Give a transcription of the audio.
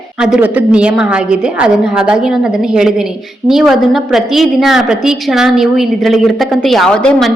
ಅದು ವ್ರತದ ನಿಯಮ ಆಗಿದೆ. ಅದನ್ನು ಹಾಗಾಗಿ ನಾನು ಅದನ್ನು ಹೇಳಿದ್ದೀನಿ. ನೀವು ಅದನ್ನ ಪ್ರತಿದಿನ ಪ್ರತಿ ಕ್ಷಣ ನೀವು ಇಲ್ಲಿ ಇದ್ರೊಳಗೆ ಇರ್ತಕ್ಕಂಥ ಯಾವುದೇ.